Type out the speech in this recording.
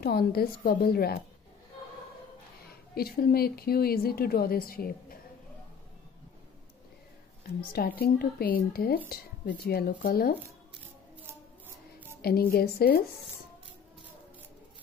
On this bubble wrap. It will make you easy to draw this shape. I'm starting to paint it with yellow color. Any guesses?